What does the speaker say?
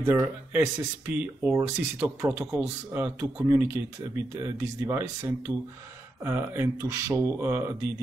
Either SSP or CCtalk protocols to communicate with this device and to show the